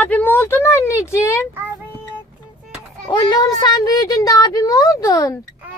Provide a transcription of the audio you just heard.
Abim oldun anneciğim. Oğlum sen büyüdün de abim oldun.